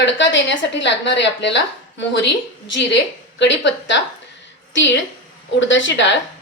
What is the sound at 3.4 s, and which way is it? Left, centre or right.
A woman's voice, left.